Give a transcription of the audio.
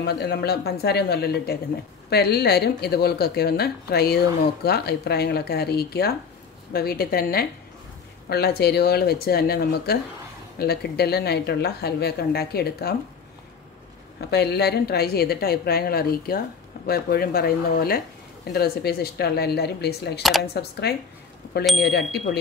നമ്മൾ പഞ്ചസാരയൊന്നും അല്ലല്ലോ ഇട്ടേക്കുന്നത്. അപ്പോൾ എല്ലാവരും ഇതുപോലൊക്കെ ഒന്ന് ട്രൈ ചെയ്ത് നോക്കുക, അഭിപ്രായങ്ങളൊക്കെ അറിയിക്കുക. അപ്പോൾ വീട്ടിൽ തന്നെ ഉള്ള ചേരുവകൾ വെച്ച് തന്നെ നമുക്ക് നല്ല കിഡലനായിട്ടുള്ള ഹൽവയൊക്കെ ഉണ്ടാക്കിയെടുക്കാം. അപ്പോൾ എല്ലാവരും ട്രൈ ചെയ്തിട്ട് അഭിപ്രായങ്ങൾ അറിയിക്കുക. അപ്പോൾ എപ്പോഴും പറയുന്ന പോലെ എന്റെ റെസിപ്പീസ് ഇഷ്ടമുള്ള എല്ലാവരും please like, share and subscribe. അപ്പോൾ ഇനി ഒരു അടിപൊളി